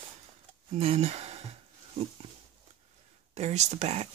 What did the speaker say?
And then, oop, there's the back.